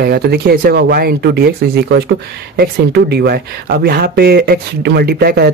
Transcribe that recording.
तो देखिए ऐसे होगा y into d x is equal to x into d y। अब यहाँ पे x multiply कर।